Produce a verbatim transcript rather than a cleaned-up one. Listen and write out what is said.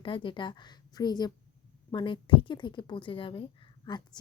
যেটা ফ্রিজে মানে থেকে থেকে পচে যাবে। আর।